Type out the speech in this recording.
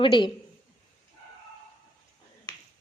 ഇവിടെയും.